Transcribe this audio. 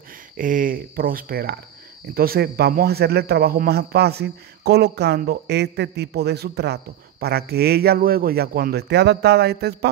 prosperar. Entonces vamos a hacerle el trabajo más fácil colocando este tipo de sustrato para que ella luego, ya cuando esté adaptada a este espacio,